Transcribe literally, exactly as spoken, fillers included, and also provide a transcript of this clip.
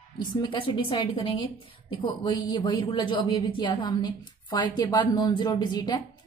इसमें कैसे डिसाइड करेंगे, देखो वही ये वही रूल है जो अभी अभी किया था हमने। फाइव के बाद non zero digit है।